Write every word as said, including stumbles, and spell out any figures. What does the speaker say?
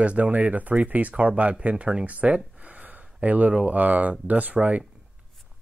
Has donated a three-piece carbide pin turning set, a little uh, Dust Right.